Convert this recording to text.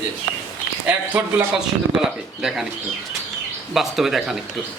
এক ঠোঁটগুলা কত সুন্দর গোলাপি, দেখান একটু, বাস্তবে দেখান একটু।